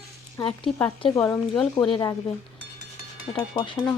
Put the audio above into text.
একটি পাত্রে গরম জল করে রাখবেন। ওটা কষানো।